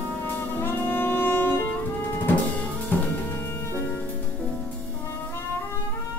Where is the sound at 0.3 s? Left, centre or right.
Left.